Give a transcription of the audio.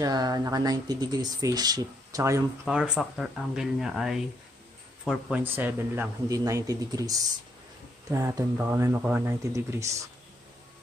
Naka 90 degrees phase shift. Tsaka yung power factor angle niya ay 4.7 lang, hindi 90 degrees. Tignan natin, baka may makuha 90 degrees.